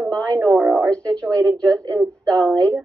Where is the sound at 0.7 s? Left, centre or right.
Centre.